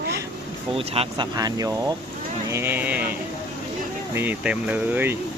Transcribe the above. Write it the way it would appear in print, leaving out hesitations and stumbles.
ฟู้ดทรัคสะพานยก นี่ นี่เต็มเลย